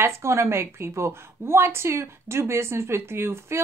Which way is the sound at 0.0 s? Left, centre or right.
Right.